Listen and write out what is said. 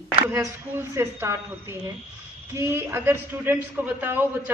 जो है स्कूल से स्टार्ट होती है कि अगर स्टूडेंट्स को बताओ वो।